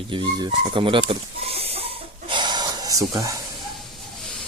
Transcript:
Дивизию. Аккумулятор. Сука.